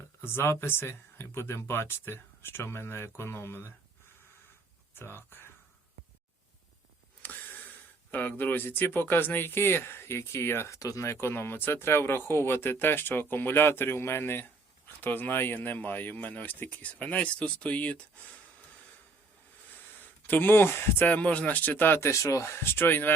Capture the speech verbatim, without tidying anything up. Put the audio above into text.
Записи і будемо бачити, що ми наекономили. Так. Так, друзі, ці показники, які я тут наекономив, це треба враховувати те, що акумуляторів у мене, хто знає, немає. У мене ось такий свинець тут стоїть. Тому це можна вважати, що що інвертор.